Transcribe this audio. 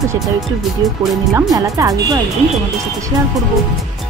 তো সেটাও একটু ভিডিও করে নিলাম। মেলাতে আসবো একদিন, তোমাদের সাথে শেয়ার করবো।